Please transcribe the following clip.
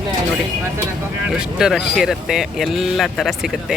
ನೋಡಿ ಎಷ್ಟು ರಶ್ ಇರುತ್ತೆ, ಎಲ್ಲ ಥರ ಸಿಗುತ್ತೆ.